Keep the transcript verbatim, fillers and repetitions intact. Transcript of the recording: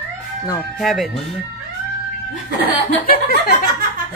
No, cabbage.